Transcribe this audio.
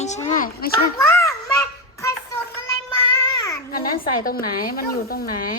ไม่ใช่ ไม่ใช่ ว่างแม่ใครส่งอะไรมา อันนั้นใส่ตรงไหน มันอยู่ตรงไหน